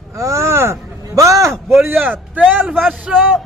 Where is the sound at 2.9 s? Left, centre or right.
Centre.